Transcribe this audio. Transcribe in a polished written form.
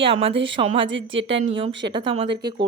আমাদের সমাজের যেটা নিয়ম সেটা তো আমাদেরকে।